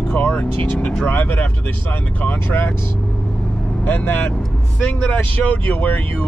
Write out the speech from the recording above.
Car and teach them to drive it after they sign the contracts. And that thing that I showed you where you